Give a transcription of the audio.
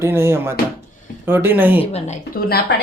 રોટી નહીં અમાતા, રોટી નહીં. બનાવી તું ના પાડે.